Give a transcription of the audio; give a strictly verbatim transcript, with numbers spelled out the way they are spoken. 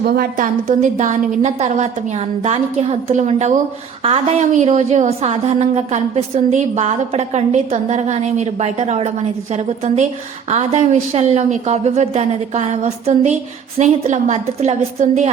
శుభవార్త అందుతుంది. దాన్ని విన్న తర్వాత మీ దానికి హద్దులు ఉండవు. ఆదాయం ఈరోజు సాధారణంగా కనిపిస్తుంది. బాధపడకండి, తొందరగానే మీరు బయట రావడం అనేది జరుగుతుంది. ఆదాయం విషయంలో మీకు అభివృద్ధి అనేది వస్తుంది. స్నేహితుల మద్దతు లభిస్తుంది.